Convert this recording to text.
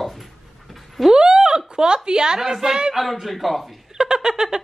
Coffee. Woo! Coffee out of it, babe? I don't drink coffee.